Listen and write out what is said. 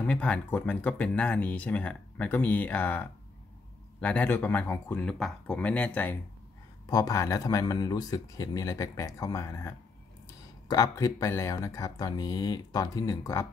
ไม่ผ่านกฎมันก็เป็นหน้านี้ใช่ไหมฮะ มันก็มี รายได้โดยประมาณของคุณหรือเปล่า ผมไม่แน่ใจ พอผ่านแล้วทำไมมันรู้สึกเห็นมีอะไรแปลกๆเข้ามานะฮะ ก็อัพคลิปไปแล้วนะครับ ตอนนี้ตอนที่ 1 ก็อัพ